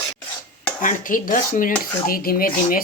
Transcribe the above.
8થી 10 minute સુધી ધીમે ધીમે.